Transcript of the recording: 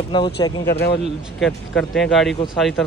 अपना वो चेकिंग कर रहे हैं, वो करते हैं गाड़ी को सारी तरफ।